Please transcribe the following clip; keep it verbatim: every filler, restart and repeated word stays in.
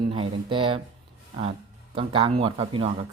ให้ตั้งแต่ อ่ากลางๆงวดครับพี่น้องก็